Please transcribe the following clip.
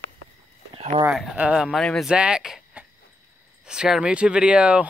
Alright, my name is Zach. Subscribe to my YouTube video.